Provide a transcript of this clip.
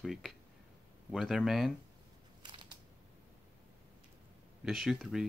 Week. Weatherman, issue 3.